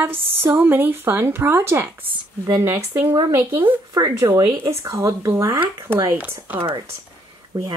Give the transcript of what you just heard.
Have so many fun projects. The next thing we're making for Joy is called blacklight art. We have